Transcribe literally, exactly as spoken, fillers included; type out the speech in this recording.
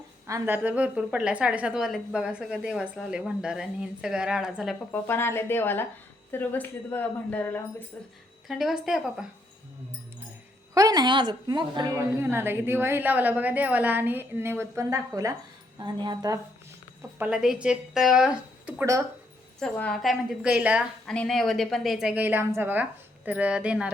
अंधार तर भरपूर पडलाय, साडेसात वाजलेत बघा. सगळं देवाच लावले भंडारा आणि हे सगळा राडा झालाय. पप्पा पण आले देवाला, तर बसलेत बघा भंडाराला. कसं थंडी वाजते का पप्पा? होय, नाही वाजत. मग घेऊन आला की दिवाही लावला बघा देवाला आणि नैवेद्य पण दाखवला. आणि आता पप्पाला द्यायचे तर तुकडं चवा काय म्हणतात गैला, आणि नैवेद्य पण द्यायचा आहे गैला आमचा बघा, तर देणार.